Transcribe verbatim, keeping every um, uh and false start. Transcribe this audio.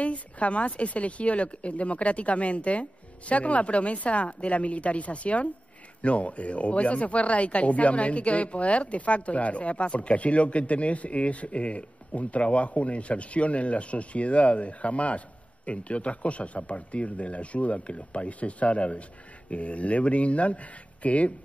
Hamás es elegido lo, democráticamente, ya con la promesa de la militarización. No, eh, ¿O eso se fue radicalizando una vez que quedó de poder, de facto? Claro, porque allí lo que tenés es eh, un trabajo, una inserción en la sociedad de Hamás, entre otras cosas, a partir de la ayuda que los países árabes eh, le brindan, que